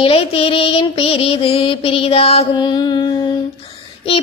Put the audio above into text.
நிலை திரியின் பிரிது பிரிதாகும்.